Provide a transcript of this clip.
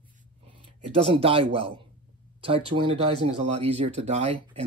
It doesn't dye well. Type 2 anodizing is a lot easier to dye, and